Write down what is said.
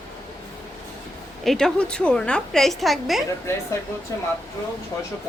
এটা হচ্ছে ওড়না, প্রাইস থাকবে? এটার প্রাইস থাকবে হচ্ছে মাত্র 600।